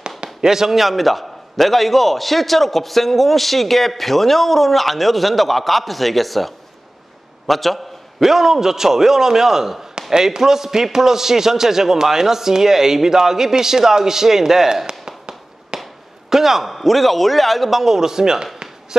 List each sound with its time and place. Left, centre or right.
0.4 s a man's voice: centre
7.4 s a sound: centre
8.3 s a man's voice: centre
14.9 s tap: right
16.3 s a man's voice: centre
16.7 s a man's voice: centre; by 18.9 s right